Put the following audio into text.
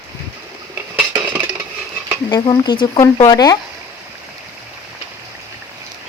দেখুন কিছুক্ষণ পরে।